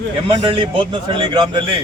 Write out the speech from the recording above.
ಎಮ್ಮಂಡಳ್ಳಿ ಬೋದ್ನಸಳ್ಳಿ ಗ್ರಾಮದಲ್ಲಿ.